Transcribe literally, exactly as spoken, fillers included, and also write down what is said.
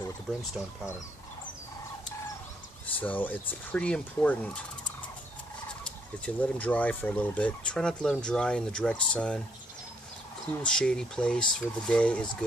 With the brimstone powder. So it's pretty important that you let them dry for a little bit. Try not to let them dry in the direct sun. Cool, shady place for the day is good.